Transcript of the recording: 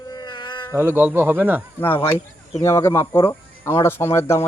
তাহলে গল্প হবে না? না ভাই, তুমি আমাকে মাফ করো, আমার একটা সময়ের দাম।